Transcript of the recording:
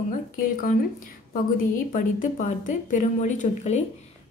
கீழ்காணும் பகுதியை படித்து பார்த்து பிறமொழி சொற்களை.